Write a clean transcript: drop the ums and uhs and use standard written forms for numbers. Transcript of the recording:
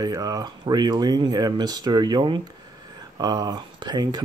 Rayling and Mr. Young. Pain.